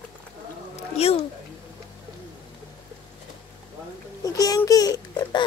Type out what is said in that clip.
You. Anggi, Anggi.